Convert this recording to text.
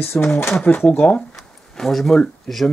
Ils sont un peu trop grands. Bon, je